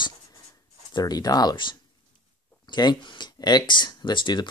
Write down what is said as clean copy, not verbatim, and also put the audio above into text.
$30. Okay, X, let's do the